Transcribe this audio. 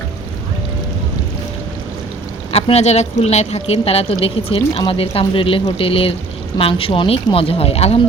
আপনারা যারা খুলনায় থাকেন তারা তো দেখেছেন আমাদের কামরুল্লাহ হোটেলের মাংস অনেক মজা হয়।